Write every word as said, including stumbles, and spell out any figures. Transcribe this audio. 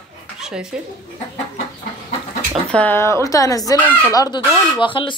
شايفين؟ فقلت هنزلهم في الأرض دول واخلي.